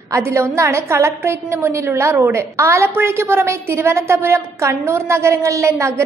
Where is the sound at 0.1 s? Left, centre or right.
Right.